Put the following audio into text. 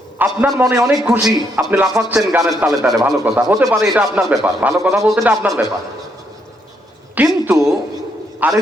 আপনার মনে অনেক খুশি, আপনি লাফাচ্ছেন গানের তালে তালে, ভালো কথা হতে পারে, এটা আপনার ব্যাপার, ভালো কথা বলতে এটা আপনার ব্যাপার। কিন্তু আরেক